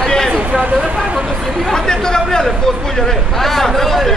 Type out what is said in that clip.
Ha detto Gabriele fu spogliarello. Ah, allora.